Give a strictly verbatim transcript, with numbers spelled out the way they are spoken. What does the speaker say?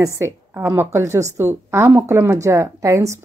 ఆ మొక్కలు చూస్తూ ఆ మొక్కల మధ్య టైం.